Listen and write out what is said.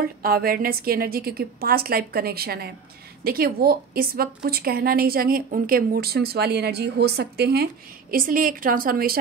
Awareness की energy, क्योंकि past life connection है। देखिए वो इस वक्त कुछ कहना नहीं चाहेंगे, उनके मूड स्विंग्स वाली एनर्जी हो सकते हैं, इसलिए एक ट्रांसफॉर्मेशन।